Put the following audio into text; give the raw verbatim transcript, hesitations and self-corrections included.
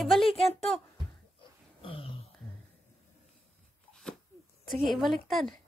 Ibalik nga to. Sige, ibaliktad.